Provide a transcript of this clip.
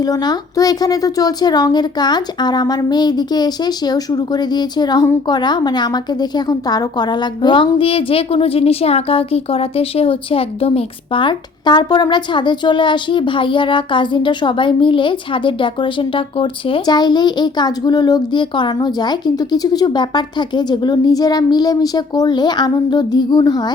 না। তো এখানে তো চলছে রঙের কাজ, আর আমার মেয়ে এদিকে এসে সেও শুরু করে দিয়েছে রং করা, মানে আমাকে দেখে এখন তারও করা লাগবে। রং দিয়ে যে কোনো জিনিসে আঁকা আঁকি করাতে সে হচ্ছে একদম এক্সপার্ট। তারপর আমরা ছাদে চলে আসি, ভাইয়ারা কাজিনরা সবাই মিলে ছাদের ডেকোরেশনটা করছে। চাইলেই এই কাজগুলো লোক দিয়ে করানো যায়, কিন্তু কিছু কিছু ব্যাপার থাকে যেগুলো নিজেরা মিলেমিশে করলে আনন্দ দ্বিগুণ হয়।